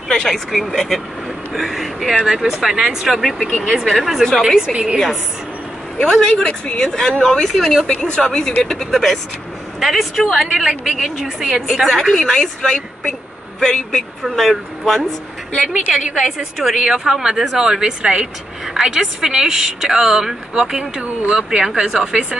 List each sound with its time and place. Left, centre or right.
0.1 s a woman's voice: centre
0.5 s speech: centre
3.2 s speech: centre
5.9 s a woman's voice: centre
6.6 s a woman's voice: left
6.9 s a woman's voice: centre
7.4 s a woman's voice: centre
11.6 s a woman's voice: centre
16.3 s speech: centre